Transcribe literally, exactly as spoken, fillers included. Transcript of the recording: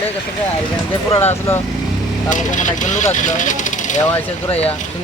গেছে। আর এখানে যে পুরাটা আসলো, তার লগে মানে একজন লোক আসলো, এও আইসে জোরাইয়া।